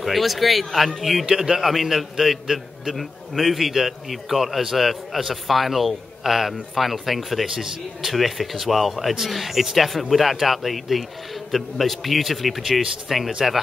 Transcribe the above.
It was great. And you, I mean, the movie that you've got as a final thing for this is terrific as well. It's definitely, without doubt, the most beautifully produced thing that's ever